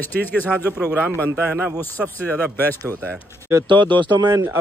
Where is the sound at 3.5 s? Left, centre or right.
Centre.